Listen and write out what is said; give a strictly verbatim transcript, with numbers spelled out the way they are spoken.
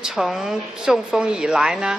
从中风以来呢，